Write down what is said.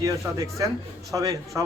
ভিডিওটা দেখছেন সবাই।